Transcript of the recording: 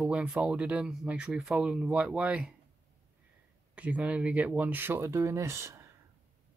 When folded them, make sure you fold them the right way, because you can only get one shot of doing this.